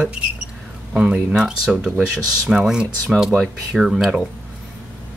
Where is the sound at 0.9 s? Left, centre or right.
Centre.